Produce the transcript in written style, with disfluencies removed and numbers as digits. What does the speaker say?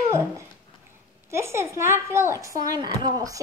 This does not feel like slime at all.